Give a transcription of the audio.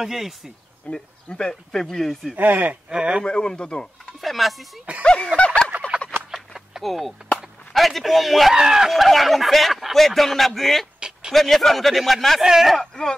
Janvye isi. M fè fevriye isi. E ou menm, tonton? M fè mas isi. Oh. Sa vle di pou yon mwa moun fè, pou e dan nou n ap griyen. Premye fwa nou tande mwa de mas. Non, non.